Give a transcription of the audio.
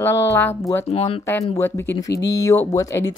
Lelah buat ngonten, buat bikin video, buat edit.